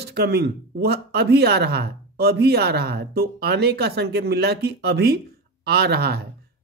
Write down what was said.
Coming, वह अभी आ रहा है, अभी आ रहा है, तो आने का संकेत मिला कि अभी आ रहा है।